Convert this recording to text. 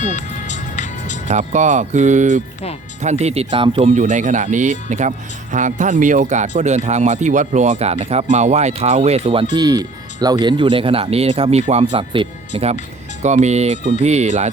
ครับก็คือ ค่ะ ท่านที่ติดตามชมอยู่ในขณะนี้นะครับ หากท่านมีโอกาสก็เดินทางมาที่วัดโพรงอากาศนะครับ มาไหว้ท้าวเวสสุวรรณที่เราเห็นอยู่ในขณะนี้นะครับ มีความศักดิ์สิทธิ์นะครับ ก็มีคุณพี่หลาย